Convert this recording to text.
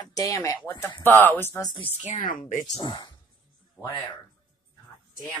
Damn it. What the fuck? We supposed to be scaring them, bitches. Whatever. God damn.